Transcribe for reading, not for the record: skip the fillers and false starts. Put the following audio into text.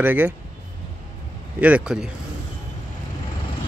करेंगे। ये देखो जी।